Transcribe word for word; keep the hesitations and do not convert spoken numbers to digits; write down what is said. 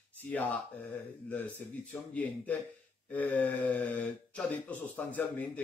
sia eh, il servizio ambiente, eh, ci ha detto sostanzialmente.